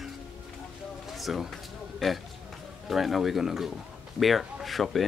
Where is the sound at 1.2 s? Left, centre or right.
Centre.